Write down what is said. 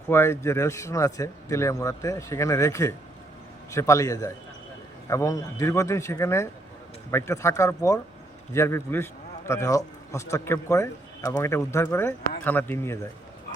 খোয়াই যে rail station আছে তেলিয়ামুড়াতে, সেখানে রেখে সে পালিয়ে যায় এবং দীর্ঘদিন সেখানে বাইকটা থাকার পর জিআরপি পুলিশ তাতে হস্তক্ষেপ করে এবং এটা উদ্ধার করে থানাতে নিয়ে যায়।